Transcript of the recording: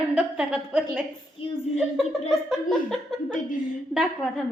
दप्तरात भरलंय. Excuse me, ही purse तू कुठे दिली? दाखवा थांबा.